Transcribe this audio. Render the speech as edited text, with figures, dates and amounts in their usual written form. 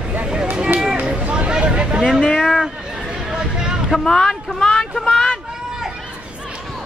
Get in there. Come on, come on, come on.